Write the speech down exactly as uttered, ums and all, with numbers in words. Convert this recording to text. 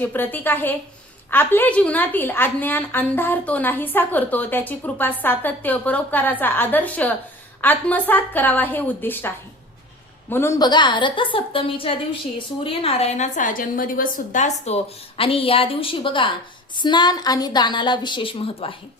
प्रतीक आहे. आपल्या जीवनातील अज्ञान अंधार तो नाहीसा करतो. त्याची कृपा, सातत्य, परोपकाराचा आदर्श आत्मसात करावा हे उद्दिष्ट आहे. म्हणून बघा, रथसप्तमीच्या दिवशी सूर्यनारायणाचा जन्मदिवस सुद्धा असतो आणि या दिवशी बघा स्नान आणि दानाला विशेष महत्व आहे.